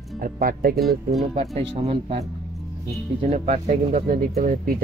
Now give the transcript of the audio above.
আর পাটটা কিন্তু দুনো পাটটাই সমান পাট। পিছনের পাটটা কিন্তু আপনি দেখতে পাচ্ছেন।